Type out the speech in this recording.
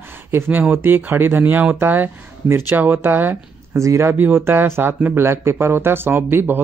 इसमें होती है खड़ी धनिया होता है, मिर्चा होता है, ज़ीरा भी होता है, साथ में ब्लैक पेपर होता है, सौंफ भी बहुत।